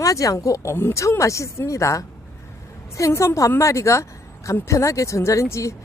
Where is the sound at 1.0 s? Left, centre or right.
Left.